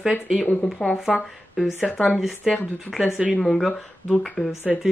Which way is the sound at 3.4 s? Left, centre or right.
Centre.